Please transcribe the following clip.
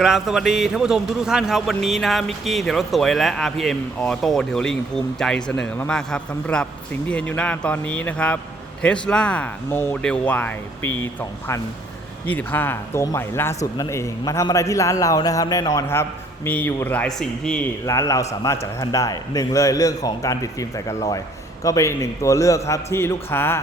กราบสวัสดีท่านผู้ชมทุกๆท่านครับ วันนี้นะฮะมิกกี้เสียรถสวยและ RPM Auto Detailing ภูมิใจเสนอมากๆครับสำหรับสิ่งที่เห็นอยู่หน้าตอนนี้นะครับ Tesla Model Y ปี 2025 ตัวใหม่ล่าสุดนั่นเอง มาทำอะไรที่ร้านเรานะครับ แน่นอนครับ มีอยู่หลายสิ่งที่ร้านเราสามารถจัดให้ท่านได้หนึ่งเลยเรื่องของการติดฟิล์มใสกันรอย ก็เป็นอีกหนึ่งตัวเลือกครับที่ลูกค้า